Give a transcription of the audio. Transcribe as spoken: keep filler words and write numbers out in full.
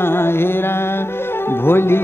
हेर भोलि।